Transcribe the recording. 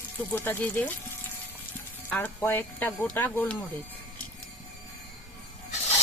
একটু গোটা জিরে আর কয়েকটা গোটা গোলমরিচ।